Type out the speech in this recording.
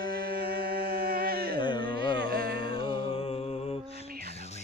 Happy Halloween.